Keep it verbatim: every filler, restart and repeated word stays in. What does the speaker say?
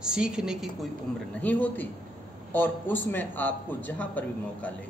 सीखने की कोई उम्र नहीं होती और उसमें आपको जहाँ पर भी मौका ले।